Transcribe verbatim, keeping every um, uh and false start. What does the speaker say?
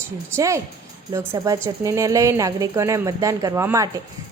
જય. લોકસભા ચૂંટણીને લઈ નાગરિકોને મતદાન કરવા માટે.